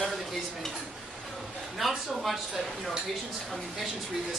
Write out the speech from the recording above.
The case may be. Not so much that, you know, patients, I mean, patients read this.